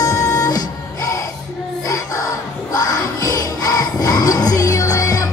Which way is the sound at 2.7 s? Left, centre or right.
Left.